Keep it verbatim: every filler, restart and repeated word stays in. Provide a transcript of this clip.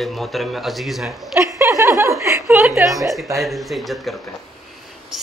मोहतरम अजीज़ हैं, हम इसकी तहे दिल से इज्जत करते हैं।